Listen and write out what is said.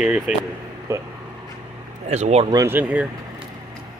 Area failure. But as the water runs in here,